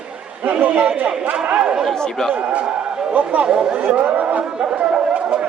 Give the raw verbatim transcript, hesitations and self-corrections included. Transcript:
ยี่สิบแล้ว